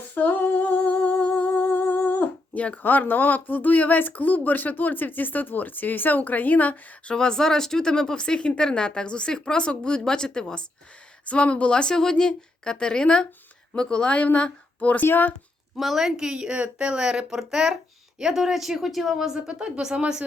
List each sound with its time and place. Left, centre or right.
0.1 s female singing: left
1.1 s a woman's voice: left
15.0 s speech: left
15.8 s a woman's voice: centre